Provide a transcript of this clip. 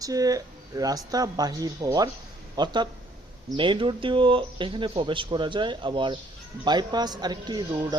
রাস্তা বাহির হওয়ার, অর্থাৎ মেইন রোড দিয়েও এখানে প্রবেশ করা যায়, আবার বাইপাস আরেকটি রোড।